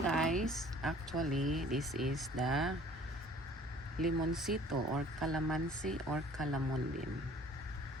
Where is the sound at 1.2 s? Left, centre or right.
Right.